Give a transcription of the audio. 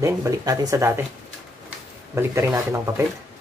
Then, balik natin sa dati. Balik rin natin ang papel.